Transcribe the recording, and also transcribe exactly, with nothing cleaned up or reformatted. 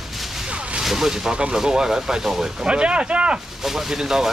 上尾一盘感觉讲我爱共你拜托的，来，这这。感觉去恁兜。